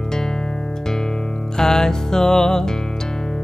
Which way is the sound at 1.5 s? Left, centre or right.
Centre.